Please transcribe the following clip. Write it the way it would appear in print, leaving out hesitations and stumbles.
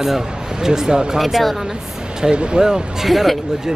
I know, just a concert. They bailed on us. Table. Well, she got a legit.